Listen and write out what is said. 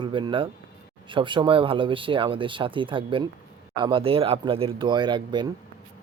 ভুলবেন না। সবসময় ভালোবেসে আমাদের সাথেই থাকবেন, আমাদের আপনাদের দোয়ায় রাখবেন।